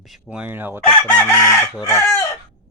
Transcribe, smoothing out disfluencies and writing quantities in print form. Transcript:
Po ngayon, hakutan po namin ng basura.